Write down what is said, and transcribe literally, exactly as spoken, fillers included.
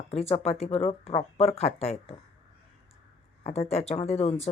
भाकरी चपातीबरोबर प्रॉपर खाता येतं. आता त्याच्यामध्ये दोन.